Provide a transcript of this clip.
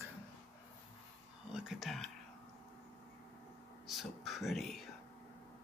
Look at that. So pretty.